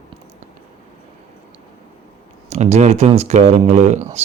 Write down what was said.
അഞ്ചു നേരത്തെ നിസ്കാരങ്ങൾ.